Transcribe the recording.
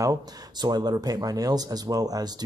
So I let her paint my nails as well as do